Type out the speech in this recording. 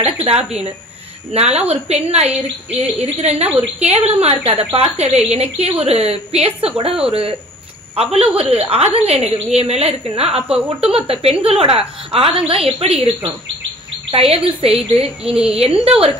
நடக்குதா அப்படின்னு. நான்லாம் ஒரு பெண்ணா இருக்கிறேன்னா ஒரு கேவலமா இருக்கு அதை பார்க்கவே. எனக்கே ஒரு பேச கூட ஒரு அவ்வளோ ஒரு ஆதங்கம் எனக்கு என் மேல இருக்குன்னா அப்போ ஒட்டுமொத்த பெண்களோட ஆதங்கம் எப்படி இருக்கும்? தயவு செய்து இனி எந்த ஒரு